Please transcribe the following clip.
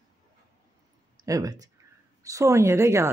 Evet. Son yere geldim.